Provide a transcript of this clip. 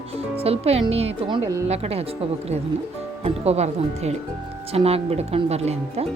ಸ್ವಲ್ಪ ಎಣ್ಣೆ ತೊಗೊಂಡು ಎಲ್ಲ ಕಡೆ ಹಚ್ಕೋಬೇಕ್ರಿ, ಅದನ್ನು ಅಂಟ್ಕೋಬಾರ್ದು ಅಂಥೇಳಿ, ಚೆನ್ನಾಗಿ ಬಿಡ್ಕೊಂಡು ಬರಲಿ ಅಂತ.